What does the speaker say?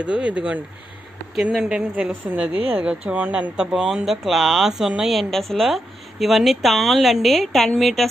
ఇదిగోండి కింద ఉంటేనే తెలుస్తుంది అది. అదిగో చూడండి ఎంత బాగుందో, క్లాస్ ఉన్నాయండి అసలు. ఇవన్నీ తాన్లు అండి, 10 మీటర్స్.